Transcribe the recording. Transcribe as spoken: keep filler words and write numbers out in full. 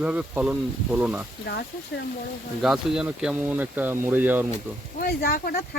ভাবে ফলন হলো না, গাছও সেরকম বড় হয়। গাছও যেন কেমন একটা মরে যাওয়ার মতো। ওই যা কটা।